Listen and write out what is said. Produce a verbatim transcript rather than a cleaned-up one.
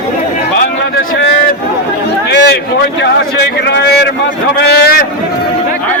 বাংলাদেশের এই ঐতিহাসিক রায়ের মাধ্যমে।